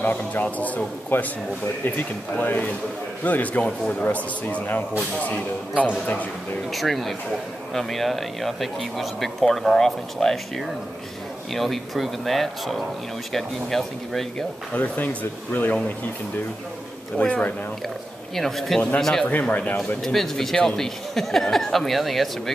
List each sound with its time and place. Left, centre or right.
0.0 s a man's voice: left
3.6 s speech: centre
4.1 s a man's voice: left
6.7 s speech: centre
11.5 s speech: centre
14.7 s a man's voice: left
17.2 s a man's voice: centre
18.3 s speech: centre
19.4 s a man's voice: centre
20.0 s speech: centre